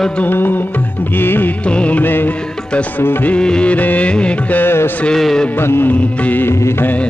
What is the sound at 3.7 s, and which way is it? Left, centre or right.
Music, left.